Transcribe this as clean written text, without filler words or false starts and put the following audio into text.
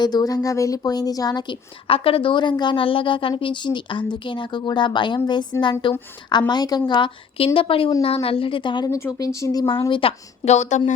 దూరంగా వెళ్ళిపోయింది జానకి. అక్కడ దూరంగా నల్లగా కనిపించింది. అందుకే నాకు కూడా భయం వేసిందంటూ అమాయకంగా కింద పడి ఉన్న నల్లటి తాడును చూపించింది మాన్విత. గౌతమ్.